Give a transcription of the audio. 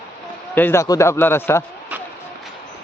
यश दाखवतो आपला रस्ता.